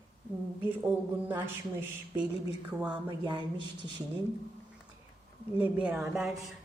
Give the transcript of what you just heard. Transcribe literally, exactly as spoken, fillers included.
Bir olgunlaşmış, belli bir kıvama gelmiş kişinin ile beraber.